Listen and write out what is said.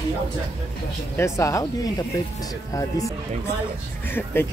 Yes, sir. How do you interpret this? Thanks. Thank you.